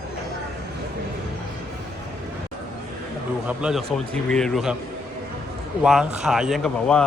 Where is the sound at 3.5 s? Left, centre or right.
Centre.